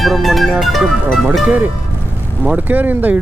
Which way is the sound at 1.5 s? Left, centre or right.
Right.